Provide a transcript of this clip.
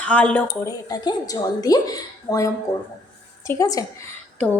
ভালো করে এটাকে জল দিয়ে ময়ম করব, ঠিক আছে? তো।